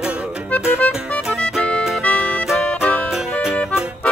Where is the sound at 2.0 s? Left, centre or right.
Left.